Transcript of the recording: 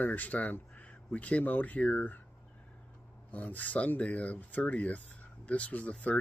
I understand. We came out here on Sunday, the 30th. This was the